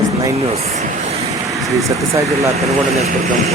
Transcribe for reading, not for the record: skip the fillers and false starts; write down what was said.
9 news. Shri Sathya Sai జిల్లా పెనుగొండ నియోజకవర్గం.